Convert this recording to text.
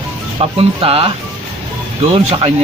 Papunta doon sa kanya.